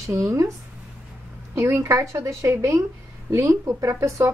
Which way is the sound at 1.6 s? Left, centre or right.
Right.